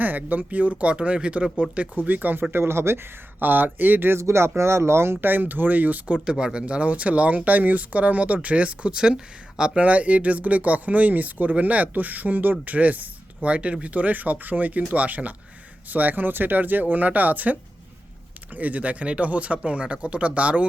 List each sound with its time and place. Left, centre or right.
0.0 s speech: right
2.0 s speech: right
2.4 s speech: right
3.4 s speech: right
4.1 s speech: right
5.2 s speech: right
6.2 s speech: centre
9.0 s speech: centre